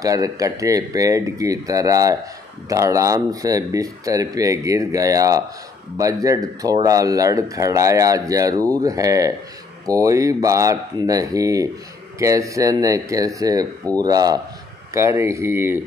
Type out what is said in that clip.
कर कटे पेड़ की तरह धड़ाम से बिस्तर पे गिर गया। बजट थोड़ा लड़खड़ाया जरूर है, कोई बात नहीं, कैसे न कैसे पूरा कर ही।